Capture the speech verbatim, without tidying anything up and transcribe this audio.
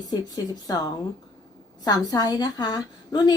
สิบ สี่สิบสอง สามไซส์นะคะ รุ่นนี้